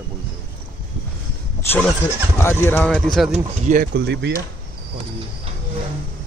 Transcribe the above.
चलो फिर आज ये रहा मैं तीसरा दिन। ये है कुलदीप भैया और ये।